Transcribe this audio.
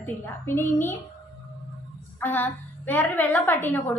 പിന്നെ ഇനി വേറൊരു വെള്ളപ്പട്ടീനെ കൊടുത്തു.